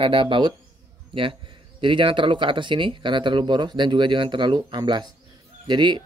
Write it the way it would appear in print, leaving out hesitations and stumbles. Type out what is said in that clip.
Rada baut ya. Jadi jangan terlalu ke atas ini karena terlalu boros, dan juga jangan terlalu amblas. Jadi